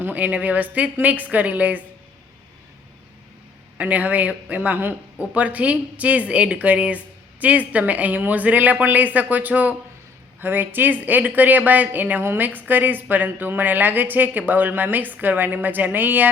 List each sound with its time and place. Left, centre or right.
0.0 s speech: right
3.8 s speech: right